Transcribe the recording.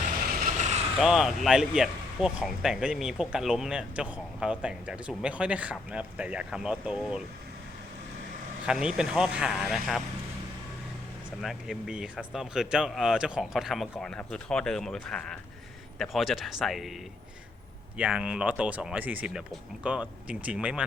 ก็รายละเอียดพวกของแต่งก็จะมีพวกกันล้มเนี่ยเจ้าของเขาแต่งจากที่ศูนย์ไม่ค่อยได้ขับนะครับ แต่อยากทำล้อโต คันนี้เป็นท่อผ่านะครับ สำนัก MB Custom คือเจ้าของเขาทำมาก่อนนะครับ คือท่อเดิมมาไปผ่า แต่พอจะใส่ ยางล้อโต 240 เนี่ยผมก็จริง ๆ ไม่มั่น